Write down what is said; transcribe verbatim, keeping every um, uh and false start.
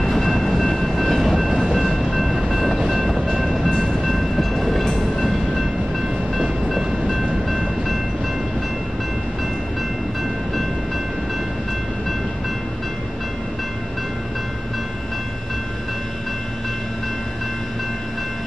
(no speech)